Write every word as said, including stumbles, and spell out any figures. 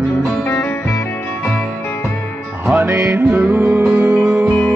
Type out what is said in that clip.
Honey, who?